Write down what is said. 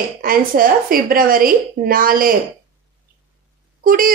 Answer February 4.